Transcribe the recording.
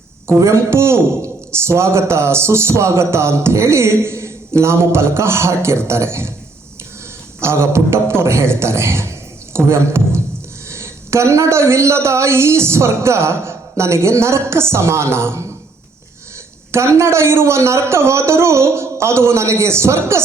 ಕುವೆಂಪು ಸ್ವಾಗತ ಸುಸ್ವಾಗತ ಅಂಥೇಳಿ ನಾಮಫಲಕ ಹಾಕಿರ್ತಾರೆ. ಆಗ ಪುಟ್ಟಪ್ಪನವ್ರು ಹೇಳ್ತಾರೆ, ಕುವೆಂಪು, ಕನ್ನಡವಿಲ್ಲದ ಈ ಸ್ವರ್ಗ ನನಗೆ ನರಕ ಸಮಾನ. ಕನ್ನಡ ಇರುವ ನರಕವಾದರೂ ಅದು ನನಗೆ ಸ್ವರ್ಗ.